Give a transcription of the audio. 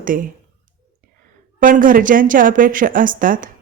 होते. पण घरच्यांच्या अपेक्षा असतात.